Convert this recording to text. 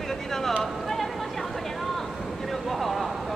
个低能儿。哎呀，没关系，好可怜哦。也没有多好啦。